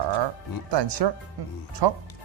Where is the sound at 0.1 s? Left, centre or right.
Right.